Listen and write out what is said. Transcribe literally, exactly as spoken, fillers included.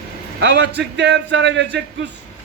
Ama çıktı hem sana verecek kus.